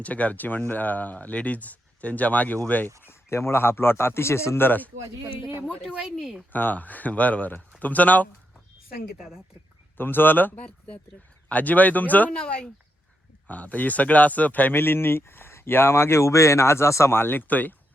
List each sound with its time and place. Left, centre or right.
0.0 s speech: left
3.0 s a man's voice: left
5.8 s speech: centre
6.5 s speech: left
9.1 s speech: centre
10.0 s speech: left
12.3 s speech: centre